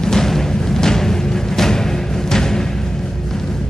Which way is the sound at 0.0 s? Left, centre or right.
Centre.